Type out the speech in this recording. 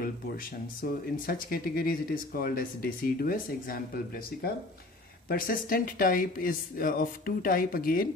Portion. So in such categories it is called as deciduous, example Brassica. Persistent type is of two type again.